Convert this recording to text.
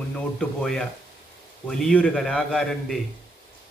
മുന്നോട്ട് പോയ വലിയൊരു കലാകാരന്റെ.